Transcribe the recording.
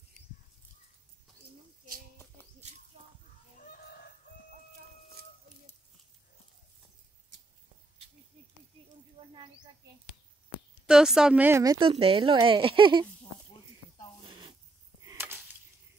Tôi so mấy mấy tôi để luôn.